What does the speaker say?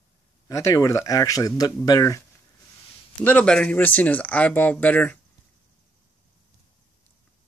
I think it would have actually looked better. A little better. You would have seen his eyeball better.